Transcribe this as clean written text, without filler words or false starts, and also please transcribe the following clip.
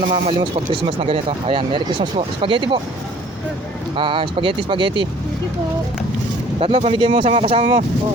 Namamalimos pag Christmas na ganito. Ayan, Merry Christmas po. Spaghetti po. Ah, spaghetti, spaghetti. Thank you po. Tatlo, pamigay mo sa mga kasama mo.